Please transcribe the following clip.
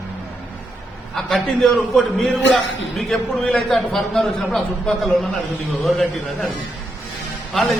ఆ కట్టింది ఎవరు? ఇంకోటి, మీరు కూడా మీకు ఎప్పుడు వీలైతే అటు ఫరూక్నగర్ వచ్చినప్పుడు ఆ చుట్టుపక్కల ఉన్న అడుగుతుంది, ఎవరు కట్టిందని అడుగుతుంది. వాళ్ళే.